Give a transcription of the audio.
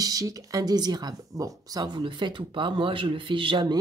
Psychique indésirable. Bon, ça, vous le faites ou pas, moi, je le fais jamais.